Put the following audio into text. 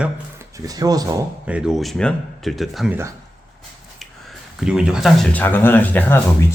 이렇게 세워서 놓으시면 될 듯 합니다. 그리고 이제 화장실, 작은 화장실이 하나 더 위치.